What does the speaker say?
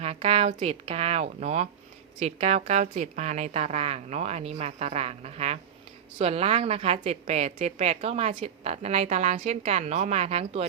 คะ979เนาะ7997มาในตารางเนาะอันนี้มาตารางนะคะ ส่วนล่างนะคะ78 78ก็มาในตารางเช่นกันเนาะมาทั้งตัว